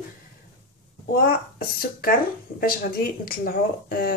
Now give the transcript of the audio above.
والسكر باش غادي نطلعوا.